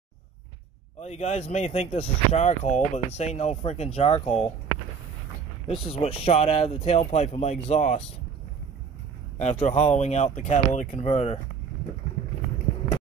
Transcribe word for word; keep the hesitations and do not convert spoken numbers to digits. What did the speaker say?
Well, you guys may think this is charcoal, but this ain't no freaking charcoal. This is what shot out of the tailpipe of my exhaust after hollowing out the catalytic converter.